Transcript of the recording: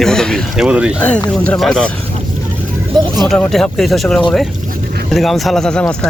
এই যে বন্ধুরা মাছ মোটামুটি হাফ কেজি 600 গ্রাম হবে। এদিকে গামছা চাচা মাছ।